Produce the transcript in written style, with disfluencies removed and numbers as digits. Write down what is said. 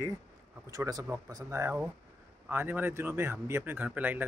आपको छोटा सा ब्लॉग पसंद आया हो। आने वाले दिनों में हम भी अपने घर पे लाइट लगा।